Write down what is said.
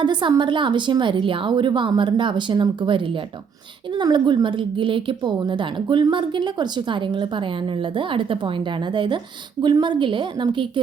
അത് സമ്മറിൽ ആവശ്യം വരില്ല, ആ ഒരു വാമറിന്റെ ആവശ്യം നമുക്ക് വരില്ല കേട്ടോ. ഇത് നമ്മൾ ഗുൽമർഗിലേക്ക് പോകുന്നതാണ്. ഗുൽമർഗിലെ കുറച്ച് കാര്യങ്ങൾ പറയാനുള്ളത് അടുത്ത പോയിന്റാണ്. അതായത് ഗുൽമർഗിൽ നമുക്ക് ഈ